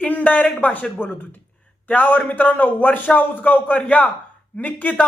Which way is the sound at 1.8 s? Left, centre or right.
Left.